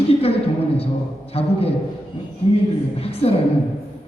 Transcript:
무기까지 동원해서 자국의 국민들을 학살하는.